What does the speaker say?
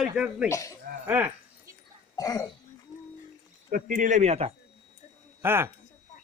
विचारत नाही. हा, कत्ती लिहिले मी आता. हा.